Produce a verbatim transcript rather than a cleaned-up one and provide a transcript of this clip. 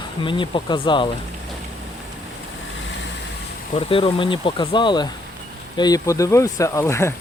Мені показали. Квартиру мені показали. Я її подивився, але.